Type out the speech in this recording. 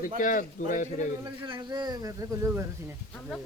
দূরে ফিরে গেছে। আমরা।